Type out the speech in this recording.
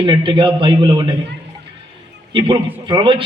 నట్టుగా Bible ఉన్నది. ఇప్పుడు.